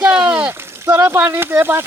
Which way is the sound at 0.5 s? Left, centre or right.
Right.